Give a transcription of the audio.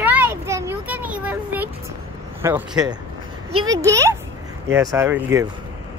Arrived and you can even sit. Okay. You will give? Yes, I will give.